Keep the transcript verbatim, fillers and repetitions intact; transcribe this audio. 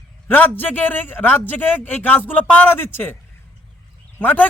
রাত জেগে রাত জেগে এই গাছগুলো পাহারা দিচ্ছে মাঠে।